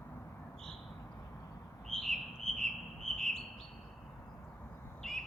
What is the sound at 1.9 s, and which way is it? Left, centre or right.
Bird, centre.